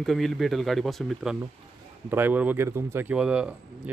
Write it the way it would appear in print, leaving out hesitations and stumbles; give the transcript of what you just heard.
Income येईल, भेटेल गाडीपासून मित्रांनो. ड्रायव्हर वगैरे तुमचा किंवा.